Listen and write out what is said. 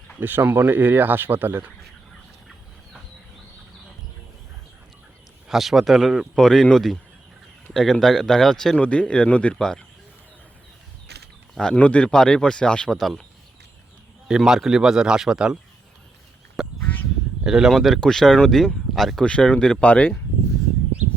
এই সম্পূর্ণ এরিয়া হাসপাতালের। হাসপাতালের পরেই নদী, এখানে দেখা যাচ্ছে নদী, এটা নদীর পার। আর নদীর পাড়েই পড়ছে হাসপাতাল, এই মার্কুলি বাজার হাসপাতাল। এটা হলো আমাদের কুশিয়ারা নদী, আর কুশিয়ারা নদীর পাড়ে।